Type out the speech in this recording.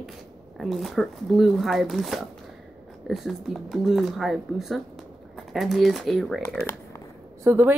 Blue Hayabusa. This is the blue Hayabusa, and he is a rare. So the way